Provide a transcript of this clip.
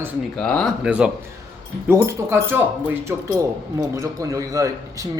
않습니까? 그래서 요것도 똑같죠? 뭐 이쪽도 뭐 무조건 여기가 10mm.